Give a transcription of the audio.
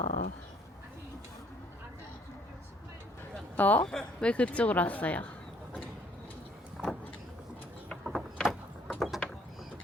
어? 왜 그쪽으로 왔어요?